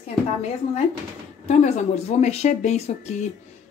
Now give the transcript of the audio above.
Esquentar mesmo, né? Então, meus amores, vou mexer bem isso aqui.